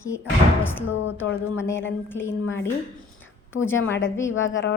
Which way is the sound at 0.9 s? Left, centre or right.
Left.